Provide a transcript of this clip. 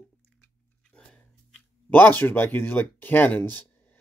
blasters back here. These are like cannons.